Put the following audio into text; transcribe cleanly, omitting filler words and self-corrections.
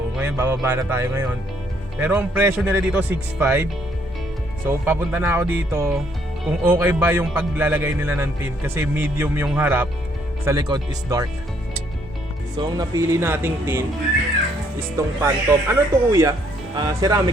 Ngayon bababa na tayo ngayon. Pero ang presyo nila dito 6.5. So papunta na ako dito kung okay ba yung paglalagay nila ng tint kasi medium yung harap, sa likod is dark. So ang napili nating tint is tong Phantom. Ano to, kuya? Ceramic.